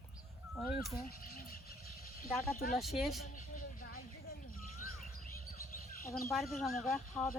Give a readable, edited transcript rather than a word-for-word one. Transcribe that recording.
হয়ে গেছে, ডাটা তোলা শেষ, এখন বাড়িতে যাবো গা, খাওয়া।